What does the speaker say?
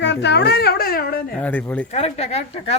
അവിടെ. അടിപൊളി. കറക്റ്റാ.